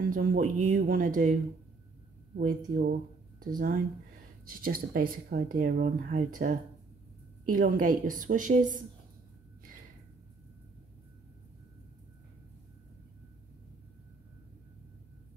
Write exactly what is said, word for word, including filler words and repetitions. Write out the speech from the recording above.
On what you want to do with your design. It's just a basic idea on how to elongate your swooshes.